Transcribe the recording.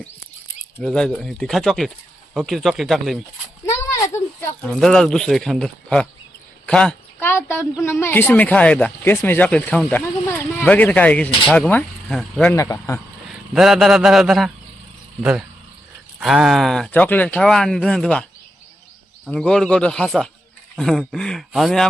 जायचं ते खा chocolate. Okay, chocolate टाकले मी. नग मला तुमचं चॉकलेट. हा, धर दादू, दुसरं एक खा, धर, खा खा. का होता पुन्हा किसमी खा एकदा, किसमी चॉकलेट खाऊन टाक. नग मला नाही. बघितलं काय किसमी खा ग माय. हां, रड नका. हां, धरा धरा धरा धरा धरा. हां, चॉकलेट खावा आणि धुणं धुवा आणि गोड गोड हसा आणि.